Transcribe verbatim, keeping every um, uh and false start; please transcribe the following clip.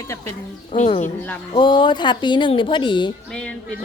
จะเป็นมีกลิ่นลำ โอ้ถ้าปีหนึ่งนี่พอดี แม่นเป็น